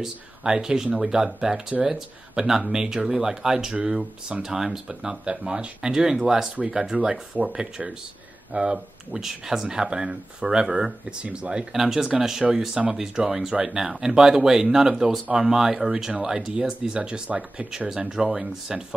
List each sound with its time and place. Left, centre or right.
0.0 s speech: centre
11.7 s speech: centre; by 17.6 s right
17.6 s speech: centre